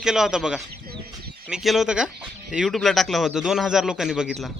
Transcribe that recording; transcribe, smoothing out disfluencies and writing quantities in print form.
केला होता बघा, मी केलं होतं का ते यूट्यूबला टाकलं होतं, 2000 लोकांनी बघितला.